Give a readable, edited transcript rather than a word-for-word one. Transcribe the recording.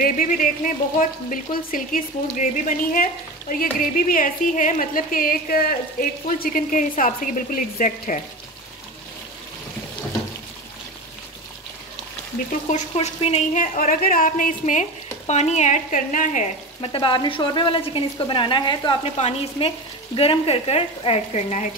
Gravy भी देख लें, बहुत बिल्कुल silkie smooth gravy बनी है। और ये ग्रेवी भी ऐसी है मतलब कि एक फुल चिकन के हिसाब से ये बिल्कुल एग्जैक्ट है, बिल्कुल खुश्क खुश्क भी नहीं है। और अगर आपने इसमें पानी ऐड करना है, मतलब आपने शोरबे वाला चिकन इसको बनाना है, तो आपने पानी इसमें गर्म कर कर ऐड करना है।